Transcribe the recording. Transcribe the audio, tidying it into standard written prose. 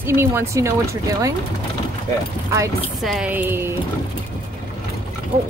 You mean once you know what you're doing? Yeah. I'd say, well,